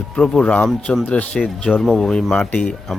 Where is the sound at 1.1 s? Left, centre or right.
Left.